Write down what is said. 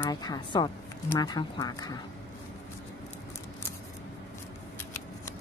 ายค่ะสอดมาทางขวาค่ะ